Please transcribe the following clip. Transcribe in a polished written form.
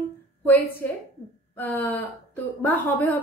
হয়েছে তো বা হবে।